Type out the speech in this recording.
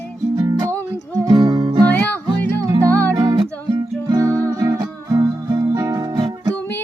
বন্ধু মায়া হইল দারুণ যন্ত্রণা। তুমি।